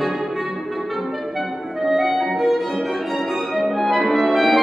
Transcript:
(no speech)